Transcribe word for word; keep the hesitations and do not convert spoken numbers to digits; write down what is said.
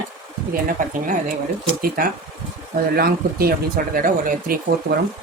இது என்ன பார்த்தீங்கன்னா, அதே ஒரு குர்த்தி தான். அது லாங் குர்த்தி அப்படின்னு சொல்கிறத விட ஒரு த்ரீ ஃபோர்த் வரும்.